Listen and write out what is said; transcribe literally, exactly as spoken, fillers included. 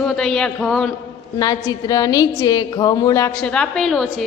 તો અહીંયા ઘ ના ચિત્ર નીચે ઘ મૂળાક્ષર આપેલો છે.